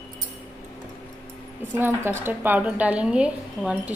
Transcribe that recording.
इसमें हम custard powder डालेंगे 1 टी।